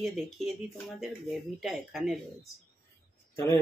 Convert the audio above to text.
দেখিয়ে দিই তোমাদের, গ্রেভিটা এখানে রয়েছে। তাহলে।